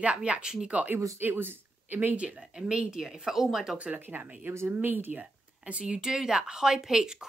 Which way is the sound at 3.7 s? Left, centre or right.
Right.